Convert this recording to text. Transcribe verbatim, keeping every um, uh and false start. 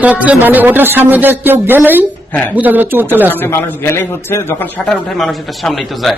হচ্ছে মানে ওটার সামনে দিয়ে কেউ গেলেই হ্যাঁ, বোঝা যাবে চোর চলে আসছে। সামনে মানুষ গেলেই হচ্ছে, যখন শাটার উঠে মানুষ এটা সামনেই তো যায়।